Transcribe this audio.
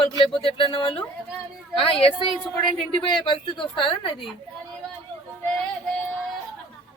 లేకపోతే ఎట్లన్నా వాళ్ళు ఎస్ఐ సూపరింటెండెంట్ ఇంటికి పోయే పరిస్థితి వస్తుందన్న ఇది.